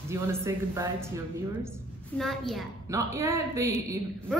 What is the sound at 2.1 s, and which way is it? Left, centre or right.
Speech, centre.